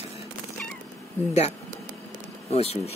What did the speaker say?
Да. Ось він.